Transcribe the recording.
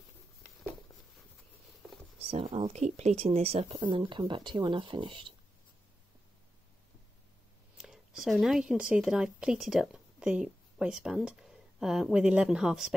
So I'll keep pleating this up and then come back to you when I've finished. So now you can see that I've pleated up the waistband with 11 half spaces.